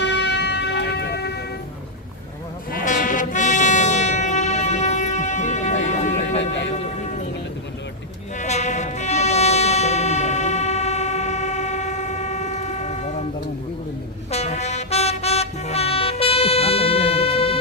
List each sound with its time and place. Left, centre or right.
0.0 s music: left
2.7 s music: left
6.1 s a sound: left
8.4 s music: left
14.3 s vehicle: left